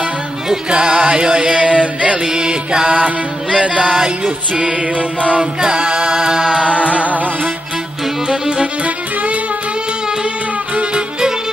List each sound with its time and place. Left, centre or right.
0.7 s music: right
2.2 s music: centre
5.4 s a capella: centre
6.6 s music: right
8.3 s music: centre
8.8 s music: right
10.7 s music: right